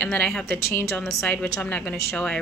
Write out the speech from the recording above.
And then I have the change on the side, which I'm not going to show. I